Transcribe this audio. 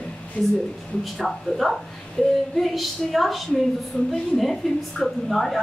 izledik bu kitapta da. Ve işte yaş mevzusunda yine feminist kadınlar,